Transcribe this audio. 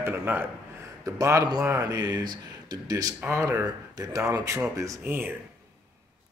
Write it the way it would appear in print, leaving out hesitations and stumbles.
Or not. The bottom line is the dishonor that Donald Trump is in.